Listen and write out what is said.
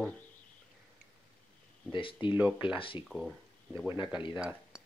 De estilo clásico, de buena calidad.